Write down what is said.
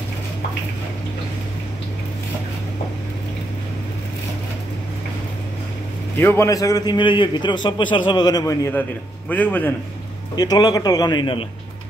यो बनाइसकेर तिमीले यो भित्रको सबै सरसफाइ गर्ने भयो नि यतातिर, बुझेको बुझेन? यो टलक्क टल्काउने यिनीहरूलाई।